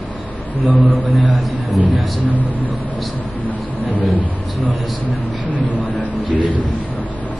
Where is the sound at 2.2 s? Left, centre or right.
Left.